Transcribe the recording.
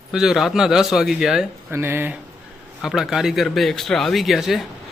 તો જો રાતના 10 વાગી ગયા છે અને આપણા કારીગર બે એક્સ્ટ્રા આવી ગયા છે.